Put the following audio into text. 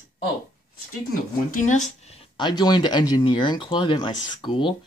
Oh, speaking of wimpiness, I joined the engineering club at my school.